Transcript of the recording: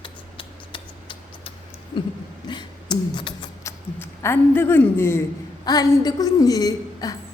അന്റെ കുഞ്ഞ്, അന്റെ കുഞ്ഞ്.